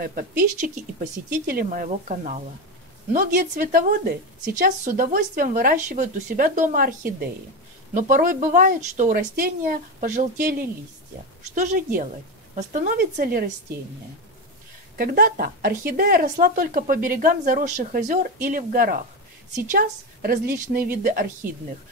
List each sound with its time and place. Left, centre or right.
0.0 s a woman's voice: right
15.0 s a woman's voice: right